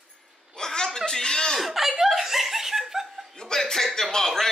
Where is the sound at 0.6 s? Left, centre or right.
Left.